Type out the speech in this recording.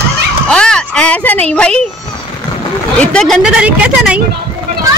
और ऐसा नहीं भाई, इतने गंदे तरीके से नहीं।